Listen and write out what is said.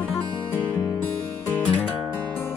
(no speech)